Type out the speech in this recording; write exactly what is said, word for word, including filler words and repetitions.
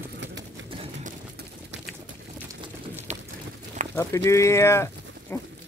Happy New Year!